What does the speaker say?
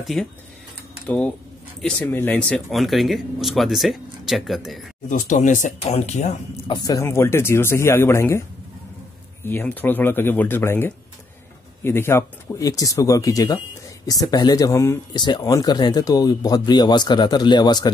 आती है। तो इसे मेन लाइन से ऑन करेंगे, उसके बाद इसे चेक करते हैं। दोस्तों हमने इसे ऑन किया, अब फिर हम वोल्टेज 0 से ही आगे बढ़ाएंगे। ये हम थोड़ा थोड़ा करके वोल्टेज बढ़ाएंगे। ये देखिए, आप एक चीज़ पर गौर कीजिएगा, इससे पहले जब हम इसे ऑन कर रहे थे तो बहुत बुरी आवाज़ कर रहा था, रिले आवाज़ कर।